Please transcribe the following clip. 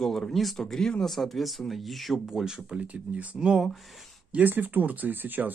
Доллар вниз, то гривна, соответственно, еще больше полетит вниз. Но если в Турции сейчас